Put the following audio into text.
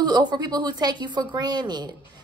Or for people who take you for granted.